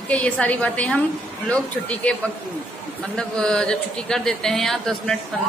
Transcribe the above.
ठीक है, ये सारी बातें हम लोग छुट्टी के वक्त, मतलब जब छुट्टी कर देते हैं या 10 मिनट।